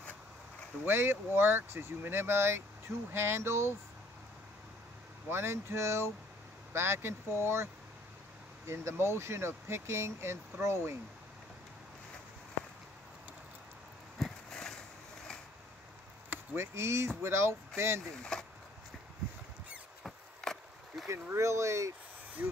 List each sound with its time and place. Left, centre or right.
0.8 s speech: right
5.3 s speech: right
14.1 s a sound: centre
16.5 s speech: right
18.3 s chop: centre
20.0 s chop: centre
21.1 s speech: right
22.4 s speech: centre